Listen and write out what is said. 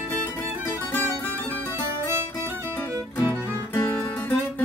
(no speech)